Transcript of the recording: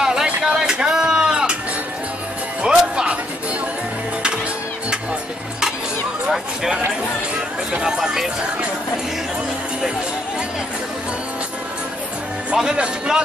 Lecker, lecker! Hoppa! Questa è una patente. Ma nella.